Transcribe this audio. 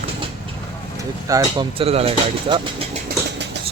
एक tyre puncture झाला आहे गाडीचा.